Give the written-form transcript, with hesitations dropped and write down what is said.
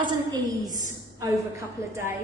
Doesn't ease over a couple of days.